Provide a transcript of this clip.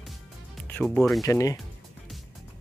Subur macam ni.